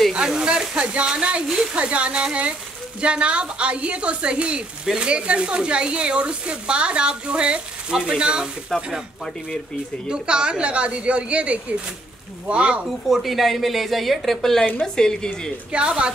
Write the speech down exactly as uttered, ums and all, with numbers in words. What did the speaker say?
अंदर खजाना ही खजाना है जनाब, आइए तो सही, लेकर तो जाइए और उसके बाद आप जो है अपना कितना party wear piece है, दुकान लगा दीजिए। और ये देखिए जी, वाह, to forty nine में ले जाइए, ट्रिपल नाइन में सेल कीजिए। क्या बात।